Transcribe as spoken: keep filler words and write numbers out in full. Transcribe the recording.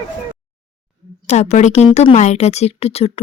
তারপরে কিন্তু মায়ের কাছে একটু ছোট্ট।